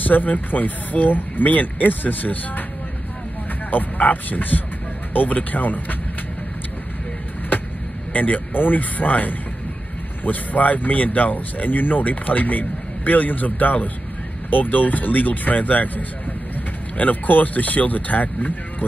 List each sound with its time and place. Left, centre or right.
0.0 s speech: left
3.7 s speech: left
8.1 s speech: left
16.9 s speech: left